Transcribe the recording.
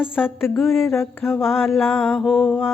ستگر رکھوالا ہویا۔